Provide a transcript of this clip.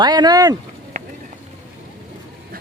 Ay, ano yan?